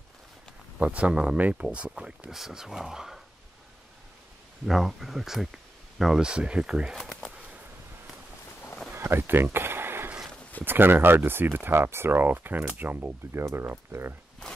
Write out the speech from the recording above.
But some of the maples look like this as well. No, it looks like, no, this is a hickory, I think. It's kind of hard to see the tops. They're all kind of jumbled together up there.